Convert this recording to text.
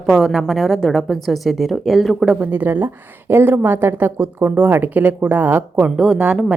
ನಮ್ಮನೆಯವರ ದೊಡ್ಡಪ್ಪನ ಸೊಸೆದಿರು ಎಲ್ಲರೂ ಕೂಡ ಬಂದಿದ್ರಲ್ಲ, ಎಲ್ಲರೂ ಮಾತಾಡ್ತಾ ಕೂತ್ಕೊಂಡು ಅಡಿಕೆಲೆ ಕೂಡ ಹಾಕ್ಕೊಂಡು ನಾನು.